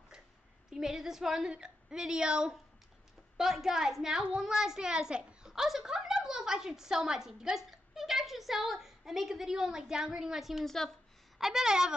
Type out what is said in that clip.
If you made it this far in the video. But guys, now one last thing I gotta say. Also, comment down below if I should sell my team. Do you guys think I should sell it and make a video on like downgrading my team and stuff? I bet I have a